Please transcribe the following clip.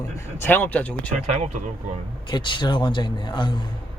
자영업자죠, 그렇죠? 자영업자죠, 그거는. 개치를 하고 앉아있네. 아유.